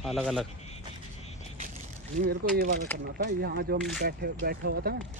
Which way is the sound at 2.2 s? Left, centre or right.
Right.